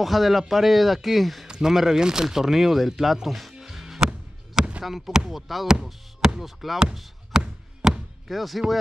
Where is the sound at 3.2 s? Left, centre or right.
Centre.